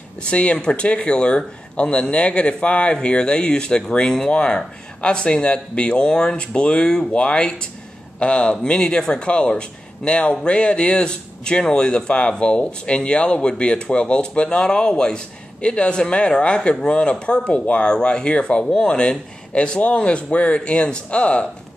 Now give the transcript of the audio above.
See, in particular, on the -5 here, they used a green wire. I've seen that be orange, blue, white, many different colors. Now, red is generally the 5 volts, and yellow would be a 12 volts, but not always. It doesn't matter. I could run a purple wire right here if I wanted, as long as where it ends up